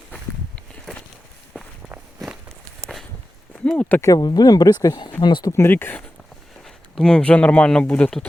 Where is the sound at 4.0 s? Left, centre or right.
Left.